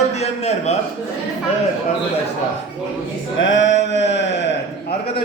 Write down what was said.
Diyenler var. Evet arkadaşlar. Evet. Arkadaşlar.